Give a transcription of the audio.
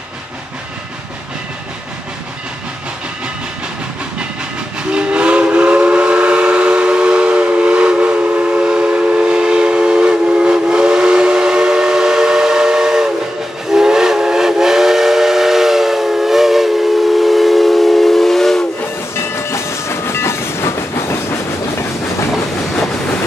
(no speech)